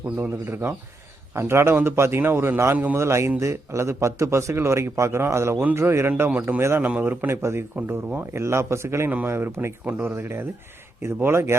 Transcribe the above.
கொண்டு வந்துக்கிட்டு இருக்கோம். அன்றாடம் வந்து பார்த்திங்கன்னா ஒரு 4 முதல் 5 அல்லது 10 பசுக்கள் வரைக்கும் பார்க்குறோம். அதில் ஒன்றோ இரண்டோ மட்டுமே தான் நம்ம விற்பனை பதிவுக்கு கொண்டு வருவோம். எல்லா பசுக்களையும் நம்ம விற்பனைக்கு கொண்டு வரது கிடையாது. இதுபோல்.